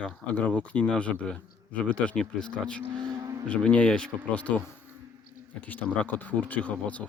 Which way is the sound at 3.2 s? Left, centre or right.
Right.